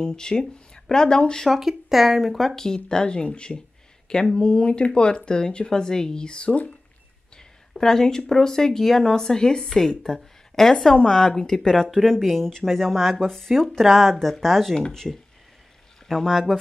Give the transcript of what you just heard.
Para dar um choque térmico aqui, tá, gente? Que é muito importante fazer isso pra gente prosseguir a nossa receita. Essa é uma água em temperatura ambiente, mas é uma água filtrada, tá, gente? É uma água